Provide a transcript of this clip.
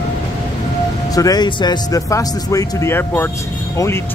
So there it says the fastest way to the airport, only